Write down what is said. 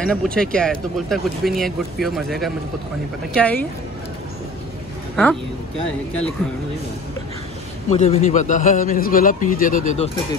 मैंने पूछा क्या है तो बोलता है कुछ भी नहीं है, गुड पियो मज़े का, मुझे खुद को नहीं पता क्या है ये। हाँ क्या है, क्या लिखा है मुझे भी नहीं पता। मैंने बोला पीस दे दो, दे दो, उसने दे।